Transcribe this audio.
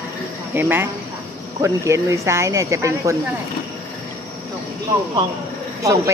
เห็นไหม คนเขียนมือซ้ายเนี่ยจะเป็นคน ส่งไป